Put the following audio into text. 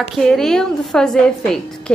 Querendo fazer efeito.